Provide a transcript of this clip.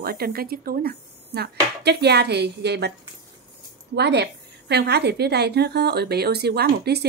Ở trên cái chiếc túi nè. Đó. Chất da thì dày bịch, quá đẹp. Khoen khóa thì phía đây nó có bị oxy hóa một tí xíu.